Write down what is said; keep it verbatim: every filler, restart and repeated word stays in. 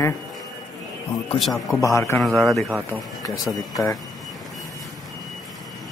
और कुछ आपको बाहर का नज़ारा दिखाता हूँ कैसा दिखता है।